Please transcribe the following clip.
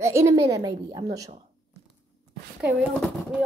In a minute, maybe. I'm not sure. Okay, we